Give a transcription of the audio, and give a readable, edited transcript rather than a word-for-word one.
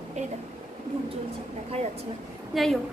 এই দেখো ধূপ জ্বলছে, দেখা যাচ্ছে না, যাই হোক।